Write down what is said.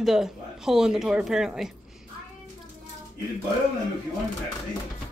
The hole in the door, apparently. You can boil them if you want, I think.